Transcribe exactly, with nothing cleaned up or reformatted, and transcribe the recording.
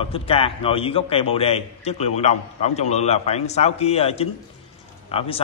Phật Thích Ca ngồi dưới gốc cây bồ đề, chất liệu bằng đồng, tổng trọng lượng là khoảng sáu ki lô gam chín. Ở phía sau.